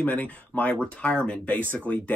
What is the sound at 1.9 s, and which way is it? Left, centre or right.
Speech, left.